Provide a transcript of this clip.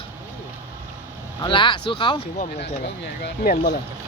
เอาละสู้เขา คือว่ามันจะแม่นบ่ล่ะ